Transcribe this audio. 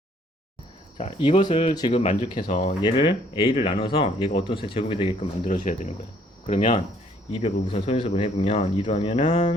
자, 이것을 지금 만족해서 얘를 a를 나눠서 얘가 어떤 수의 제곱이 되게끔 만들어줘야 되는 거예요. 그러면 200을 우선 소인수분 해보면 2로 하면은.